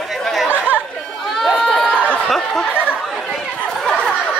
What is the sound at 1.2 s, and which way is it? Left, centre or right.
Run, centre.